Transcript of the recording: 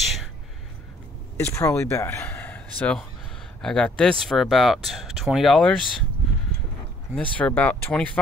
Is probably bad. So I got this for about $20 and this for about $25.